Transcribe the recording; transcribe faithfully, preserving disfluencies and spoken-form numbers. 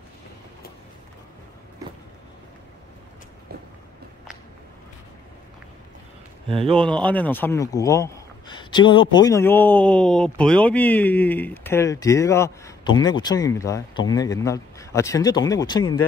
예, 요는 안에는 삼육구고, 지금 요 보이는 요 브이오비텔 뒤에가 동래구청입니다. 동네 옛날, 아, 현재 동래구청인데.